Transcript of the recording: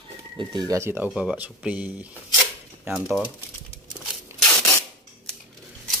Ini dikasih tahu Bapak Supri Yanto.